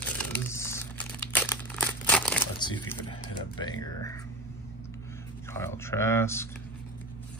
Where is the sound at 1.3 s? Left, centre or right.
Centre.